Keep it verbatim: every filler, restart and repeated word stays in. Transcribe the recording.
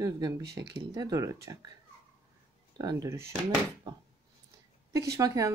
Düzgün bir şekilde duracak. Döndürüşümüz bu. Dikiş makinemi